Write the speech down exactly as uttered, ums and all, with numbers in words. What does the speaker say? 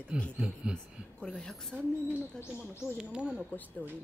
と聞いております。これがひゃくさんねんめの建物、当時のまま残しております。